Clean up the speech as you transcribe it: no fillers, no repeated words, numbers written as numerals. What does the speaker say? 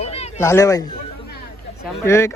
लाले बाई एक.